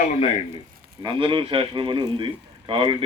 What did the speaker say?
ఉన్నాయండి. నందలూరు శాసనం అని ఉంది, కావాలంటే.